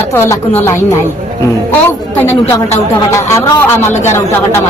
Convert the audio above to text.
তো কোনো লাইন নাই। ও তাই না উল্টা পাল্টা উল্টা পাল্টা, আমরাও আমার লগে আর উল্টা পাল্টা।